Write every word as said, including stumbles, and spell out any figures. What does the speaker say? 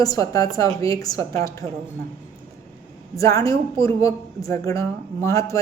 स्वतःचा वेग स्वतः ठरवणं, जाणीवपूर्वक जगणं महत्त्व.